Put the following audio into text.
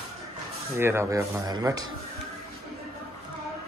ये रहा भाई अपना हेलमेट।